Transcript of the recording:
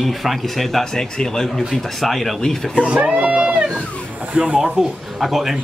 Frankie said that's exhale out and you breathed a sigh of relief. If you're Morvo, I got them.